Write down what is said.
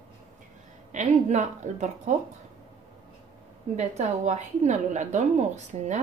عندنا البرقوق من بعد هو حيدنا له العظم وغسلناه.